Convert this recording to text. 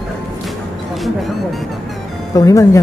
เราขึ้นไปข้างบนดีกว่าตรงนี้มันยัง